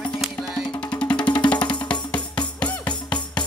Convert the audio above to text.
Bikini Lane.